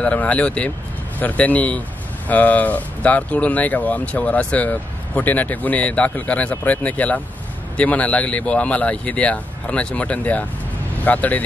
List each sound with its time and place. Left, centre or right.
0.0 s a man's voice: centre